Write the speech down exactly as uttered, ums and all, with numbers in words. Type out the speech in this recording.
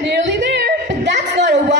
Nearly there. But that's not a